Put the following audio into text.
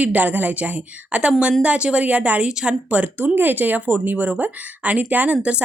डाळ घालायची आहे. आता मंद आचेवर या डाळी छान परतून घ्यायच्या या फोडणीबरोबर आणि त्यानंतर.